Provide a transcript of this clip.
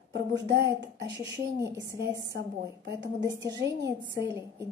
Пробуждает ощущение и связь с собой. Поэтому достижение цели.